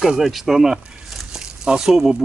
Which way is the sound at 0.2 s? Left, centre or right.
Centre.